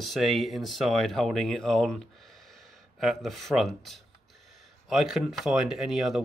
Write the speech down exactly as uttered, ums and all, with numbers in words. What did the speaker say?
See inside holding it on at the front. I couldn't find any other.